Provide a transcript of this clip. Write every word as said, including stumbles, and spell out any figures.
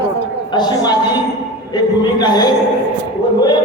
अशी माझी एक भूमिका आहे. व.